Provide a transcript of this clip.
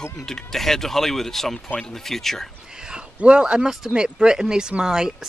Hoping to head to Hollywood at some point in the future? Well, I must admit, Britain is my